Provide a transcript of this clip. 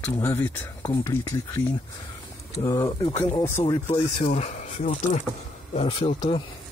To have it completely clean. You can also replace your filter, air filter.